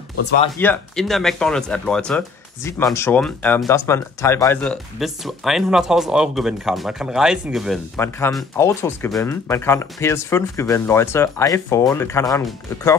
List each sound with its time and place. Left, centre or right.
0.6 s speech: centre